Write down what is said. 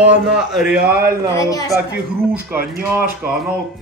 Она реально вот как игрушка, няшка. Она вот